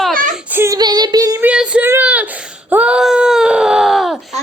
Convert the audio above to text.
Siz beni bilmiyorsunuz. Aa!